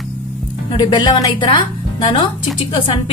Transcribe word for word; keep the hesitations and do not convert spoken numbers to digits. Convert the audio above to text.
ನೋಡಿ, ಬೆಲ್ಲವನ್ನ ಈ ತರ ನಾನು ಚಿಕ್ಕ ಚಿಕ್ಕ ಸಣ್ಣ.